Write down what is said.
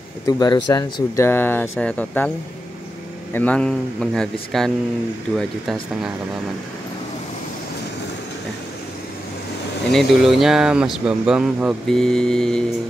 Itu barusan sudah saya total, emang menghabiskan 2,5 juta teman-teman. Ya. Ini dulunya Mas Bom Bom hobi.